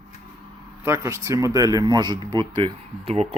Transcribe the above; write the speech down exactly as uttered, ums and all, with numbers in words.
Також ці моделі можуть бути двокольорні.